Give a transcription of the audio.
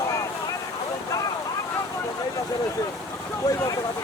এই পাশে রয়েছে।